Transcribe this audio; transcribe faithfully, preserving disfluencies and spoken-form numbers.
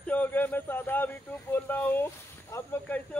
हो गए। मैं सादाब यूट्यूब बोल रहा हूँ। आप लोग कैसे?